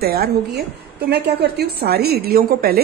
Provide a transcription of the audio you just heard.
तैयार हो गई है। तो मैं क्या करती हूँ, सारी इडलियों को पहले